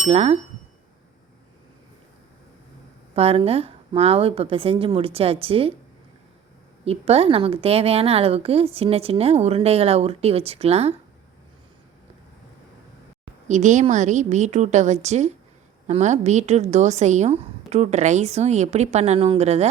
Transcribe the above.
பாருங்கள், மாவு இப்போ பிசைஞ்சு முடித்தாச்சு. இப்போ நமக்கு தேவையான அளவுக்கு சின்ன சின்ன உருண்டைகளாக உருட்டி வச்சுக்கலாம். இதே மாதிரி பீட்ரூட்டை வச்சு நம்ம பீட்ரூட் தோசையும் பீட்ரூட் ரைஸும் எப்படி பண்ணணுங்கிறத.